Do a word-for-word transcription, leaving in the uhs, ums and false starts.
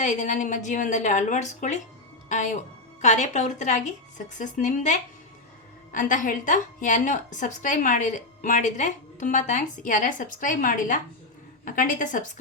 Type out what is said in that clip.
ಇದನ್ನು ನಿಮ್ಮ ಜೀವನದಲ್ಲಿ ಅಳವಡಿಸ್ಕೊಳ್ಳಿ, ಕಾರ್ಯಪ್ರವೃತ್ತರಾಗಿ, ಸಕ್ಸಸ್ ನಿಮ್ಮದೇ ಅಂತ ಹೇಳ್ತಾ, ಯಾರನ್ನೂ ಸಬ್ಸ್ಕ್ರೈಬ್ ಮಾಡಿ ಮಾಡಿದರೆ ತುಂಬ thanks. ಯಾರ್ಯಾರು ಸಬ್ಸ್ಕ್ರೈಬ್ ಮಾಡಿಲ್ಲ, ಖಂಡಿತ ಸಬ್ಸ್ಕ್ರೈಬ್.